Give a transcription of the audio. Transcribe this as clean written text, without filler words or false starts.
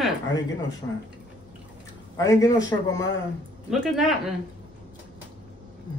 I didn't get no shrimp. I didn't get no shrimp on mine. Look at that one.